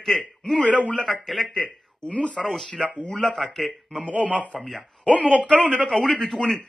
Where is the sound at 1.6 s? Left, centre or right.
Left.